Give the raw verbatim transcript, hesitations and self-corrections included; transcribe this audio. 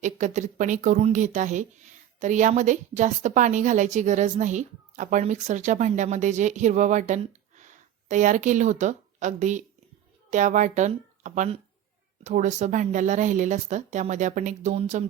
एकत्रितपणे करून घेत आहे. तर यामध्ये जास्त पाणी घालायची गरज नाही. आपण मिक्सरच्या भांड्यामध्ये जे हिरवं वाटण तयार केलं होतं, अगदी त्या वाटण आपण थोडंसं भांड्याला राहिलेलं असतं, त्यामध्ये आपण एक दोन चमचे.